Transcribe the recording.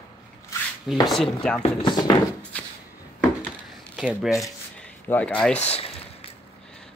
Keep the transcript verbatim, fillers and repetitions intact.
We need to sit him down for this. Okay, Bread. You like ice?